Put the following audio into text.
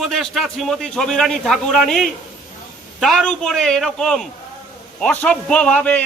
উপদেষ্টা শ্রীমতী ছবিরানী ঠাকুরানী, তার উপরে এরকম অসভ্যভাবে,